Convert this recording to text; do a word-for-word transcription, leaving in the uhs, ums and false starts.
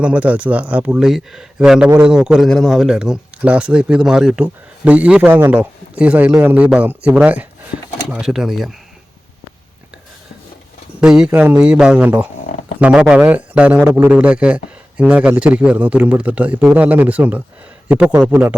നമ്മളെ ചതിച്ചതാണ്. ആ പുള്ളി വേണ്ട പോലെ ഒന്ന് നോക്കുമായിരുന്നു, ഇങ്ങനെ ഒന്നും ആവില്ലായിരുന്നു. ലാസ്റ്റ് ഇപ്പോൾ ഇത് മാറി ഇട്ടു. ദേ ഈ ഭാഗം കണ്ടോ, ഈ സൈഡിൽ കാണുന്ന ഈ ഭാഗം ഇവിടെ ഫ്ലാഷ് ഇട്ട് കാണിക്കാം. ദേ ഈ കാണുന്ന ഈ ഭാഗം കണ്ടോ, നമ്മുടെ പഴയ ഡൈനാമോയുടെ പുള്ളിയുടെ ഇവിടെയൊക്കെ ഇങ്ങനെ കല്ലിച്ചിരിക്കുമായിരുന്നു തുരുമ്പെടുത്തിട്ട്. ഇപ്പോൾ ഇവിടെ നല്ല മിനുസുണ്ട്, ഇപ്പോൾ കുഴപ്പമില്ല കേട്ടോ.